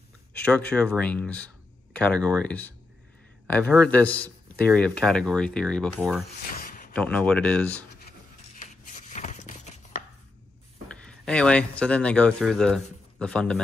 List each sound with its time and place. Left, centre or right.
0.3 s a man's voice: centre
6.6 s a sound: left
6.9 s a man's voice: centre
8.5 s chopping: left
11.1 s a man's voice: centre